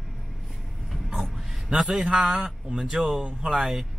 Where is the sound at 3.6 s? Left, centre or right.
Centre.